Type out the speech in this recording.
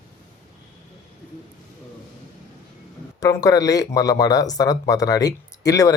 ಪ್ರಮುಖರಲ್ಲಿ ಮಲ್ಲಮಾಡ ಸನತ್ ಮಾತನಾಡಿ, ಇಲ್ಲಿವರೆಗೆ.